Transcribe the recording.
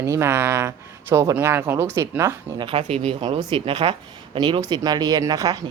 วันนี้มาโชว์ผลงานของลูกศิษย์เนาะนี่นะคะฝีมือของลูกศิษย์นะคะ วันนี้ลูกศิษย์มาเรียนนะคะ